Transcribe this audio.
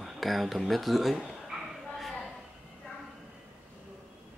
Cao tầm 1,5 mét.